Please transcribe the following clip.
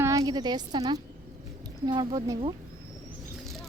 ಚೆನ್ನಾಗಿದೆ ದೇವಸ್ಥಾನ, ನೋಡ್ಬೋದು ನೀವು.